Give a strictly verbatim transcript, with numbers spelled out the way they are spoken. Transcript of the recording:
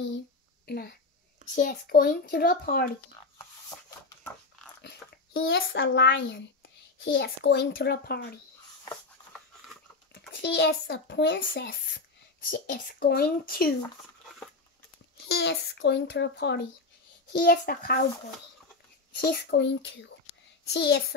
She is going to the party. He is a lion. He is going to the party. She is a princess. She is going to. He is going to the party. He is a cowboy. She's going to. She is